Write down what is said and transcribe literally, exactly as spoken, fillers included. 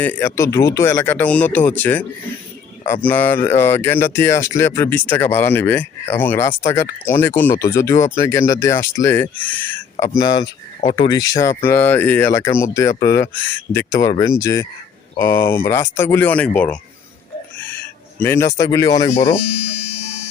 এত দ্রুত এলাকাটা উন্নত হচ্ছে। আপনার গেন্ডা দিয়ে আসলে আপনার বিশ টাকা ভাড়া নেবে এবং রাস্তাঘাট অনেক উন্নত। যদিও আপনার গেন্ডা দিয়ে আসলে আপনার অটো রিক্সা আপনারা এই এলাকার মধ্যে আপনারা দেখতে পারবেন যে রাস্তাগুলি অনেক বড়, মেইন রাস্তাগুলি অনেক বড়।